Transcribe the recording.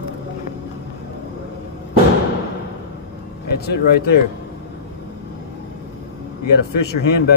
That's it right there. You got to fish your hand back.